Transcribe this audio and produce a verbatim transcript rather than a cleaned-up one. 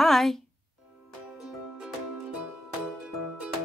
Bye.